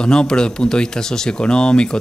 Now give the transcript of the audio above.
No, pero desde el punto de vista socioeconómico.